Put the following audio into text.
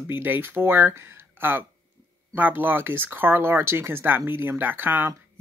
Be day 4. My blog is carlarjenkins.medium.com.